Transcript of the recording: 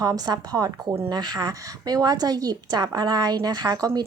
ร้อม support คุณนะคะ ไม่ว่าจะหยิบจับอะไรนะคะ ก็มี